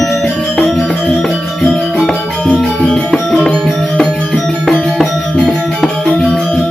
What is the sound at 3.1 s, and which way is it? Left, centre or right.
Music, centre.